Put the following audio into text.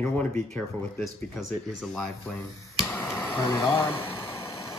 You don't want to be careful with this because it is a live flame. Turn it on.